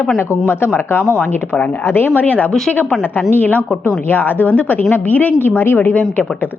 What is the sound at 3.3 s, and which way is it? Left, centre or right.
A woman's voice, left.